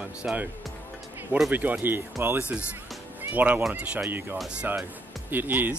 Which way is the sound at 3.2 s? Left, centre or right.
Right.